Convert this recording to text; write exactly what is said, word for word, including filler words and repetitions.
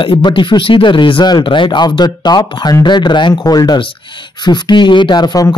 But if you see the result, right, of the top hundred rank holders, fifty-eight are from